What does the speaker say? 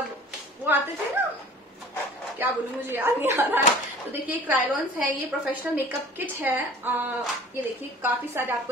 वो आते थे ना, क्या बोलूं मुझे याद नहीं आ रहा है। तो देखिए क्रायोलॉन्स है, ये professional makeup kit है। ये देखिए काफी सारे आपको।